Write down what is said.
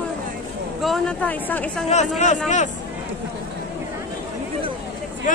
Go na tayo. Isang ano na lang.